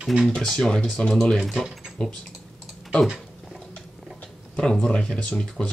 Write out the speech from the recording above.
Un'impressione che sto andando lento. Ops. Oh. Però non vorrei che adesso Nick quasi.